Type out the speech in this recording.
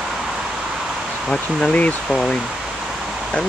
Just watching the leaves falling. I